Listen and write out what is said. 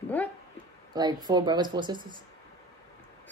What? Like four brothers, four sisters.